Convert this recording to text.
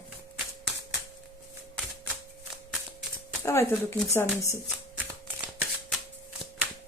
Давайте до кінця місяця.